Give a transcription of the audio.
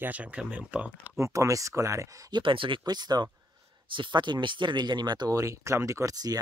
Piace anche a me un po' mescolare. Io penso che questo, se fate il mestiere degli animatori, clown di corsia,